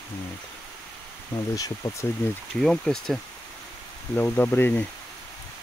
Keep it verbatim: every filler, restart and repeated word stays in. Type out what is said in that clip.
Вот. Надо еще подсоединить к емкости для удобрений.